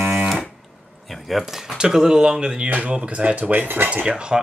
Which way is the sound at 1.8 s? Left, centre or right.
Centre.